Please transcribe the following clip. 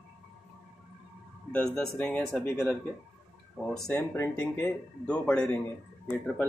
10-10 ring है सभी colour के और सेम प्रिंटिंग के दो बड़े रिंग हैं। ये ट्रिपल।